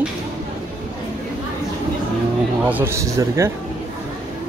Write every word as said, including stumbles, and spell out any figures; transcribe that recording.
Азыр сиздерге.